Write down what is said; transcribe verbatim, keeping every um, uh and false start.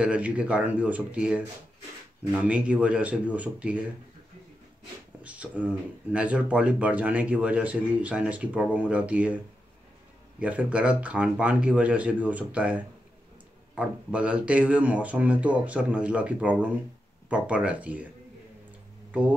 Allergy के कारण भी हो सकती है, नमी की वजह से भी हो सकती है, नेज़ल पॉलिप बढ़ जाने की वजह से भी साइनस की प्रॉब्लम हो जाती है, या फिर गलत खान पान की वजह से भी हो सकता है। और बदलते हुए मौसम में तो अक्सर नज़ला की प्रॉब्लम प्रॉपर रहती है। तो।